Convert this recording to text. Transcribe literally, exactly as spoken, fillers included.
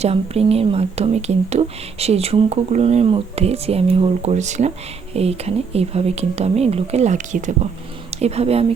জাম্পিংয়ের মাধ্যমে কিন্তু সেই ঝুমকোগুলোর মধ্যে যে আমি হোল করেছিলাম এইখানে এইভাবে কিন্তু আমি এগুলোকে লাগিয়ে দেবো। এভাবে আমি।